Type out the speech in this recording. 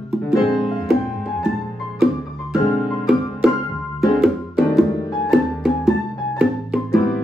(no speech)